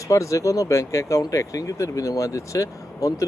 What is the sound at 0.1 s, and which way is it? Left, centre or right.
Speech, left.